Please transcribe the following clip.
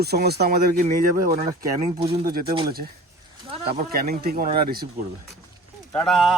সংস্থা আমাদেরকে নিয়ে যাবে, ওনারা ক্যানিং পর্যন্ত যেতে বলেছে, তারপর ক্যানিং থেকে ওনারা রিসিভ করবে। টাটা।